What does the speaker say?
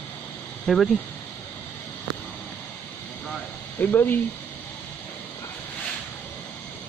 Hey, buddy. Hey, buddy.